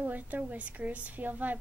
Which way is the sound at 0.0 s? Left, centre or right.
Right.